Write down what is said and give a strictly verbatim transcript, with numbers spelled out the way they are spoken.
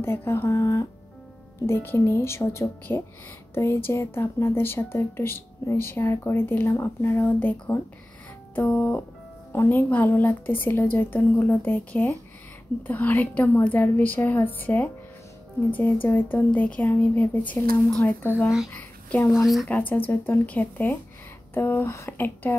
দেখা হওয়া দেখিনি স্বচক্ষে। তো এই যে তো আপনাদের সাথে একটু শেয়ার করে দিলাম, আপনারাও দেখুন। তো অনেক ভালো লাগতেছিল জৈতনগুলো দেখে। তো আরেকটা মজার বিষয় হচ্ছে যে জৈতন দেখে আমি ভেবেছিলাম হয়তোবা কেমন কাঁচা জৈতন খেতে। তো একটা।